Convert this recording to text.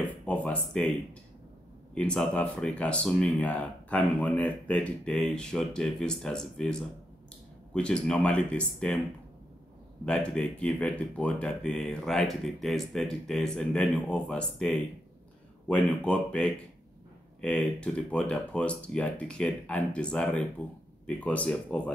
Overstayed in South Africa, assuming you are coming on a 30-day short visitors visa, which is normally the stamp that they give at the border. They write the days, 30 days, and then you overstay. When you go back to the border post, you are declared undesirable because you have overstayed.